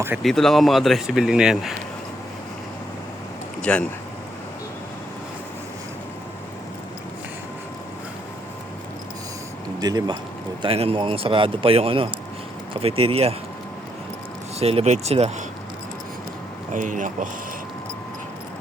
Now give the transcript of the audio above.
Bakit dito lang ang mga address sa building na yan. Diyan. Dilim ah. Puta na, mukhang sarado pa yung ano, cafeteria. Celebrate sila. Ay nako.